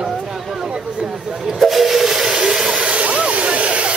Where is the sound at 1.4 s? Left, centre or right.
Centre.